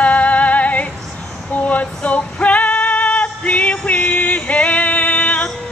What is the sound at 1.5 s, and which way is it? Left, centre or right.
Female singing, left.